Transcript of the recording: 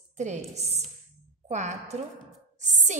3, 4, 5.